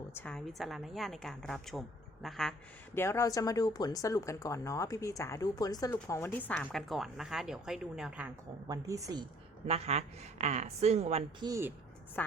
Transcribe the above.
ใช้วิจารณญาณในการรับชมนะคะ เดี๋ยวเราจะมาดูผลสรุปกันก่อนเนาะพี่ๆจ๋าดูผลสรุปของวันที่ 3 กันก่อนนะคะ เดี๋ยวค่อยดูแนวทางของวันที่ 4 นะคะ ซึ่งวันที่